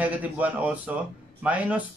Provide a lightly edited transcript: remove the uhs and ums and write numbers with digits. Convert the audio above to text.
Negative 1 also. Minus